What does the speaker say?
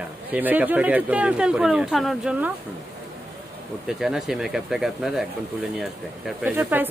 সেই মেকআপটাকে একদম তেল তেল করে উঠানোর জন্য। উঠতে চায় না, সেই মেকআপটাকে আপনার একদম তুলে নিয়ে আসবে। এটার প্রাইস।